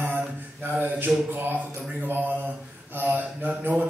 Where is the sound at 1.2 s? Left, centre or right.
Right.